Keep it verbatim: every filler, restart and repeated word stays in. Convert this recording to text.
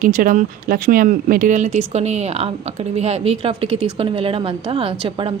ఎక్కించడం, లక్ష్మి ఆ మెటీరియల్ని తీసుకొని అక్కడ వీక్రాఫ్ట్కి తీసుకొని వెళ్ళడం అంతా చెప్పడం.